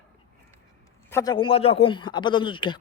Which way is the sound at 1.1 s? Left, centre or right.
Centre.